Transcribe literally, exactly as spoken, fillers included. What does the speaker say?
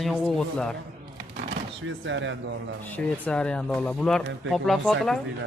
O'g'itlar. Shvetsariya dorilari. Shvetsariya dorilar. Bular qoplab sotiladi?